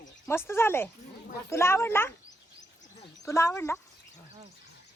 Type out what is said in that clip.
मस्त झालंय. तुला आवडला? तुला आवडला?